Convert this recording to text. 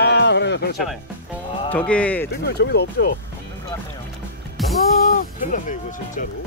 아, 그래요, 그렇죠. 괜찮아요. 저게 들깨 저기도 없죠? 없는 것 같네요. 아, 큰일 났네 이거 진짜로.